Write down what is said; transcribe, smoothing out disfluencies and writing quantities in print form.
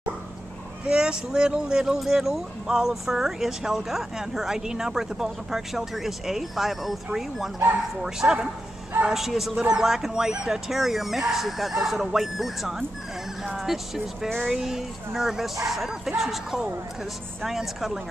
This little, little, little ball of fur is Helga, and her ID number at the Baldwin Park Shelter is A5031147. She is a little black and white terrier mix. She's got those little white boots on, and she's very nervous. I don't think she's cold because Diane's cuddling her.